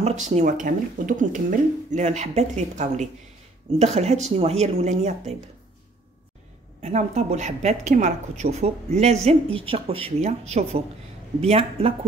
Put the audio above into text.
عمرت السنيوه كامل، ودوك نكمل الحبات اللي بقاو لي. ندخل هاد السنيوه هي الأولانية طيب. هنا مطابوا الحبات كيما راكم تشوفوا، لازم يتشقوا شوية. شوفوا bien la.